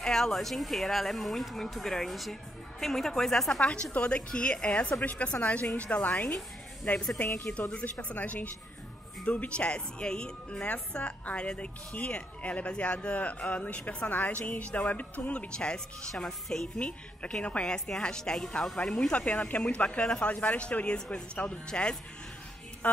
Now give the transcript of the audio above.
É a loja inteira, ela é muito, muito grande. Tem muita coisa. Essa parte toda aqui é sobre os personagens da Line. Daí você tem aqui todos os personagens do BTS. E aí, nessa área daqui, ela é baseada nos personagens da webtoon do BTS, que chama Save Me. Pra quem não conhece, tem a hashtag e tal, que vale muito a pena, porque é muito bacana, fala de várias teorias e coisas e tal do BTS.